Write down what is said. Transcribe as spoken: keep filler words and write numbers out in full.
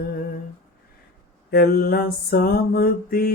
എല്ലാം സമൃദ്ധി.